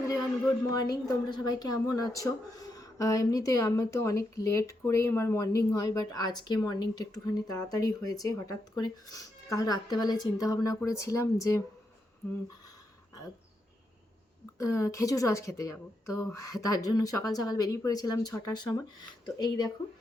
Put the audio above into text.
Everyone, good morning. তোমরা সবাই কেমন আছো? এমনিতে আমার তো অনেক লেট করেই আমার মর্নিং হয়, বাট আজকে মর্নিংটা একটুখানি তাড়াতাড়ি হয়েছে। হঠাৎ করে কাল রাত্রেবেলায় চিন্তা ভাবনা করেছিলাম যে খেজুর রস খেতে যাব, তো তার জন্য সকাল সকাল বেরিয়ে পড়েছিলাম 6টার সময়। তো এই দেখো।